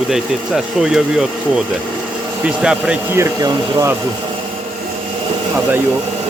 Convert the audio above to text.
Буде йти. Це сойові відходи. Після притірки он зразу треба його.